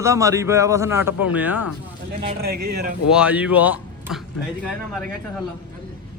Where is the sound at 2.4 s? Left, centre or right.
Right.